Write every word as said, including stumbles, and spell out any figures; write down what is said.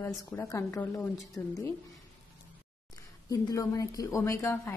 Levels కూడా కంట్రోల్లో ఉంచుతుంది. ఇందులో మనకి ఒమేగా ఫ్యాటీ.